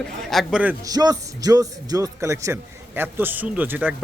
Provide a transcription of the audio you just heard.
একবারে জোস জোস জোস কালেকশন, এত সুন্দর যেটা।